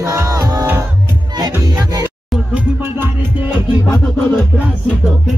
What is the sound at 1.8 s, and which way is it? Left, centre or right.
Music, right.